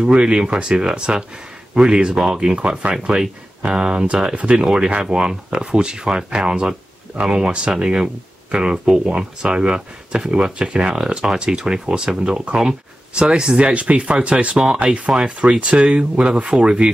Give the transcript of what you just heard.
Really impressive. That's really is a bargain, quite frankly. And if I didn't already have one at £45, I'm almost certainly going to have bought one. So definitely worth checking out at it247.com. So this is the HP Photosmart A532. We'll have a full review